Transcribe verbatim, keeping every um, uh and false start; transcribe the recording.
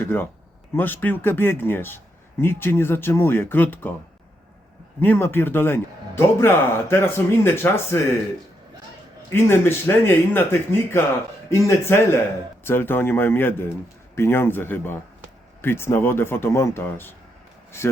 Gra. Masz piłkę, biegniesz. Nikt cię nie zatrzymuje, krótko. Nie ma pierdolenia. Dobra, teraz są inne czasy. Inne myślenie, inna technika, inne cele. Cel to oni mają jeden. Pieniądze chyba. Pic na wodę, fotomontaż.